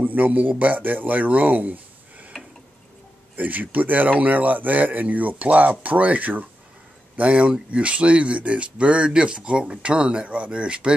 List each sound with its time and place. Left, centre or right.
0.0 s speech: right
3.3 s speech: right